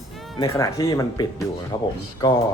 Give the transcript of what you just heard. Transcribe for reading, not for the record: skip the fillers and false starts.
ในขณะที่มันปิดอยู่นะครับผมก็